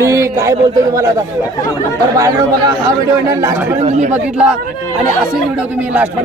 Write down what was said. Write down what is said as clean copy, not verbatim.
काय बोलतोय तुम्हाला आता. तर बाहेर बघा, हा व्हिडिओ आहे ना लास्ट पर्यंत तुम्ही बघितला आणि असेच व्हिडिओ तुम्ही लास्ट.